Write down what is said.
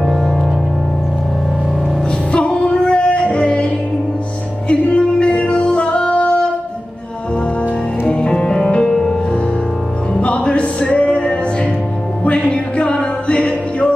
The phone rings in the middle of the night. My mother says, when you gonna live your